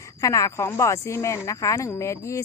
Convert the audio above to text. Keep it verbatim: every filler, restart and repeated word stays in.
ขนาดของบ่อซีเมนต์นะคะหนึ่งเมตร